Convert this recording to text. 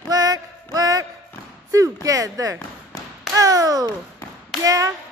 Work, work, together. Oh, yeah.